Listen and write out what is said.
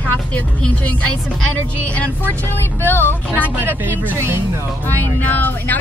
Have to with the pink drink. I need some energy, and unfortunately, Bill cannot get a pink drink. Thing, though. Oh I know. And now